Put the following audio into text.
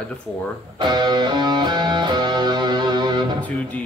To 4, 2D.